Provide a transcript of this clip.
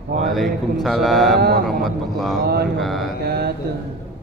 Waalaikumsalam warahmatullahi wabarakatuh.